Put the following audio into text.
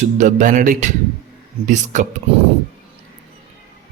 വിശുദ്ധ ബെനഡിക്റ്റ് ബിസ്കപ്പ്.